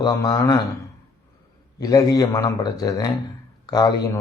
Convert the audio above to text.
அற்புதமான இலகிய மனம் படைச்சது காளியின்.